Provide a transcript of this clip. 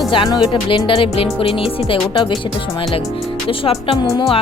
জানো এটা ব্লেন্ডারে ব্লেন্ড করে নিয়েছি, তাই ওটাও বেশি একটা সময় লাগে। তো সবটা মোমো।